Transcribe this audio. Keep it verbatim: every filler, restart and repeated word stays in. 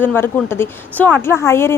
వరకు ఉంటుంది. సో అట్లా హయ్యర్.